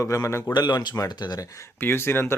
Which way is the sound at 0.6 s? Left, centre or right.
Left.